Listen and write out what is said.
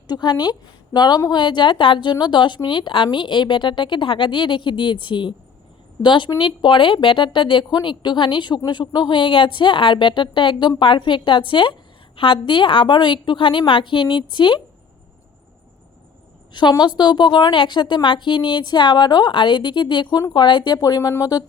একটুখানি নরম হয়ে যায়, তার জন্য 10 মিনিট আমি এই ব্যাটারটাকে ঢাকা দিয়ে রেখে দিয়েছি। 10 মিনিট পরে ব্যাটারটা দেখুন একটুখানি শুকনো শুকনো হয়ে গেছে আর ব্যাটারটা একদম পারফেক্ট আছে। হাত দিয়ে আবারও একটুখানি মাখিয়ে নিচ্ছি। সমস্ত উপকরণ একসাথে মাখিয়ে নিয়েছি আবারও। আর এদিকে দেখুন কড়াইতে পরিমাণ মতো